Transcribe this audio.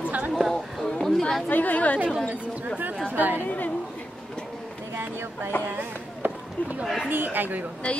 잘한다. 언니 나 이거 트로트 좋아해. 내가 네 오빠야. 이거 네, 아 이거. 나.